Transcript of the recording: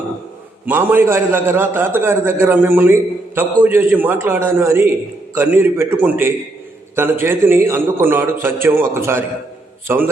మామయ్య గారి దగ్గర, తాతగారి దగ్గర మిమ్మల్ని తక్కువ చేసి మాట్లాడాను అని కన్నీరు పెట్టుకుంటే తన చేతిని అందుకున్నాడు సత్యం ఒకసారి.